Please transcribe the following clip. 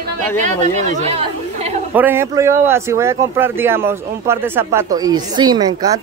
Está bien, me lo llevo, dice. Por ejemplo, yo si voy a comprar, digamos, un par de zapatos y sí me encanta.